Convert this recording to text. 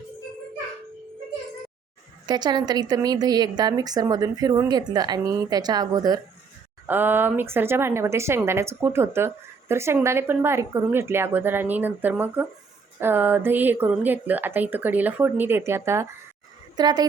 त्याच्यानंतर इथं मी दही एकदा मिक्सरमधून फिरवून घेतलं आणि त्याच्या अगोदर मिक्सरच्या भांड्यामध्ये शेंगदाण्याचं कूट होतं, तर शेंगदाणे पण बारीक करून घेतले अगोदर आणि नंतर मग दही हे करून घेतलं. आता इथं कढीला फोडणी देते आता. तर आता.